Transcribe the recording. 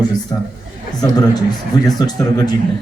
Korzysta z dobrodziejstw 24 godziny.